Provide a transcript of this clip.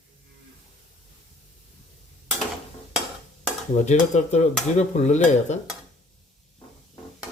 जिरं तर जिरं फुललेलं आहे आता.